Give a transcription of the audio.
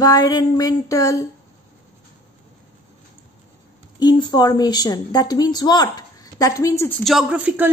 Environmental information. That means what? That means its geographical